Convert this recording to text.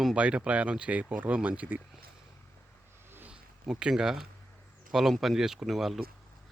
బయట ప్రయాణం చేయకపోవడమే మంచిది. ముఖ్యంగా పొలం పని చేసుకునే వాళ్ళు.